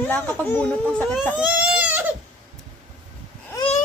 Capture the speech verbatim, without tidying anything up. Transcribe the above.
Lang kapag bunot ang sakit-sakit.